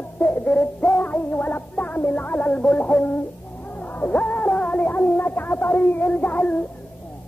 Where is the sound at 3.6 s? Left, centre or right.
Left.